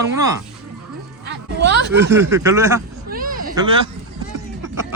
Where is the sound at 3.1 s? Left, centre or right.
Right.